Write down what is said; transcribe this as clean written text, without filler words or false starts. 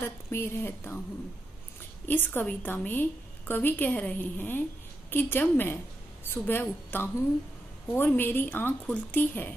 में रहता हूँ। इस कविता में कवि कह रहे हैं कि जब मैं सुबह उठता हूँ और मेरी आंख खुलती है।